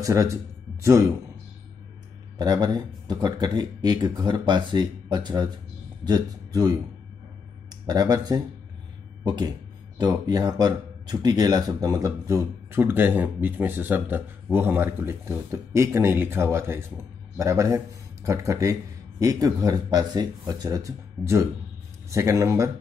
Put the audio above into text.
અચરજ જોયું, बराबर है। तो ખટખટે એક ઘર પાસે અચરજ જોયું, बराबर છે। ओके, तो यहाँ पर छुटी ગયેલા शब्द, मतलब जो छूट गए हैं बीच में से शब्द, वो हमारे को लिखते हो। तो एक नहीं लिखा हुआ था इसमें, बराबर है। ખટખટે એક ઘર પાસે અચરજ જોયું। Second number.